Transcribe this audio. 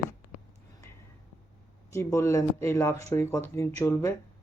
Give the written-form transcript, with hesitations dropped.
কি বললেন, এই লাভ স্টোরি কতদিন চলবে?